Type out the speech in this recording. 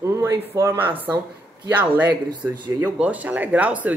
Uma informação que alegre o seu dia. E eu gosto de alegrar o seu